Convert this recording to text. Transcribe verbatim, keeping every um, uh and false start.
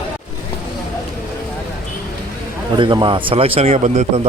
ನೋಡಿ, ನಮ್ಮ ಸೆಲೆಕ್ಷನ್ಗೆ ಬಂದಿರ್ತಂಥ.